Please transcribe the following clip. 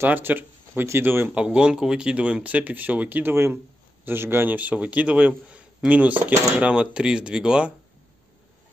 Стартер выкидываем, обгонку выкидываем, цепи все выкидываем, зажигание все выкидываем. Минус килограмма 3 с двигла.